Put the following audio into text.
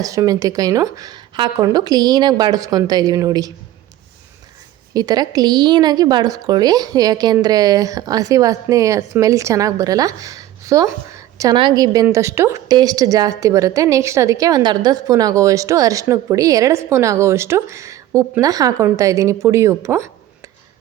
ಹಸಿಮೆಣ್ಸಿನ್ಕಾಯಿನೂ ಹಾಕ್ಕೊಂಡು ಕ್ಲೀನಾಗಿ ಬಾಡಿಸ್ಕೊತಾ ಇದ್ದೀವಿ ನೋಡಿ. ಈ ಥರ ಕ್ಲೀನಾಗಿ ಬಾಡಿಸ್ಕೊಳ್ಳಿ, ಯಾಕೆಂದರೆ ಹಸಿ ವಾಸನೆ ಸ್ಮೆಲ್ ಚೆನ್ನಾಗಿ ಬರೋಲ್ಲ. ಸೊ ಚೆನ್ನಾಗಿ ಬೆಂದಷ್ಟು ಟೇಸ್ಟ್ ಜಾಸ್ತಿ ಬರುತ್ತೆ. ನೆಕ್ಸ್ಟ್ ಅದಕ್ಕೆ ಒಂದು ಅರ್ಧ ಸ್ಪೂನ್ ಆಗುವಷ್ಟು ಅರಿಶಿನದ ಪುಡಿ, 2 ಸ್ಪೂನ್ ಆಗುವಷ್ಟು ಉಪ್ಪನ್ನ ಹಾಕ್ಕೊಳ್ತಾ ಇದ್ದೀನಿ, ಪುಡಿ ಉಪ್ಪು.